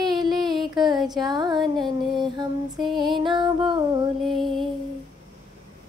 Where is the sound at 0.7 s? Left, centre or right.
Centre.